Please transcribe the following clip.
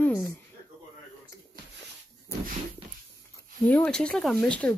You know, it tastes like a Mr.